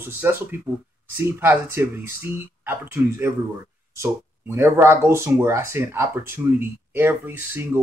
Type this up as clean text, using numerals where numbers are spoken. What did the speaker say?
Successful people see positivity, see opportunities everywhere. So whenever I go somewhere, I see an opportunity every single